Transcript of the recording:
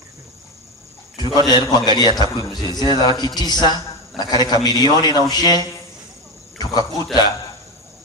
Tulikuwa tunajaribu kuangalia takwimu zile zile za 900,000 na kale kamilioni na ushe, tukakuta.